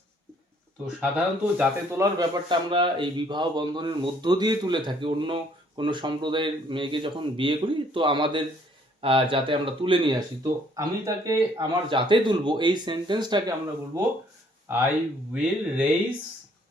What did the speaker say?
তো সাধারণত জাতে তোলার ব্যাপারটা আমরা এই বিবাহ বন্ধনের মধ্য দিয়ে তুলে থাকি। অন্য কোনো সম্প্রদায়ের মেয়েকে যখন বিয়ে করি, তো আমাদের জাতে আমরা তুলে নিয়ে আসি। তো আমি তাকে আমার জাতে তুলবো, এই সেন্টেন্সটাকে আমরা বলবো I will raise.